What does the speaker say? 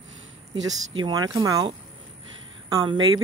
You want to come out. Maybe.